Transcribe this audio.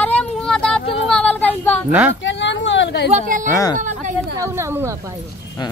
अरे मुंह दाब के मुआवल गइल बा। ना। अकेला मुआवल गइल बा। अकेला मुआवल गइल बा। ना मुआ पाई।